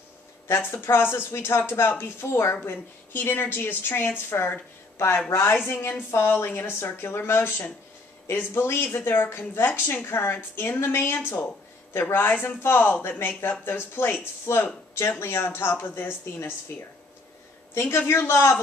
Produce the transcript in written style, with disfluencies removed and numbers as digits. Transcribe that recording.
That's the process we talked about before when heat energy is transferred by rising and falling in a circular motion. It is believed that there are convection currents in the mantle that rise and fall that make up those plates float gently on top of the asthenosphere. Think of your lava.